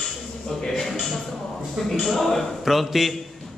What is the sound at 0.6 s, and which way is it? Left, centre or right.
Music, centre.